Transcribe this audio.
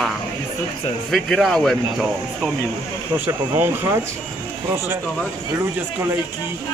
I sukces. Wygrałem to. 100 mil. Proszę powąchać. Proszę, ludzie z kolejki.